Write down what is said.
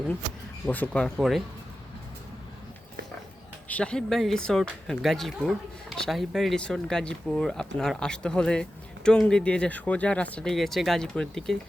গোসল করার পরে। সাহিব ভাই রিসোর্ট গাজীপুর, সাহিব ভাই রিসোর্ট গাজীপুর আপনার আসতে হলে টঙ্গী দিয়ে যে সোজা রাস্তাটি গেছে গাজীপুরের দিকে।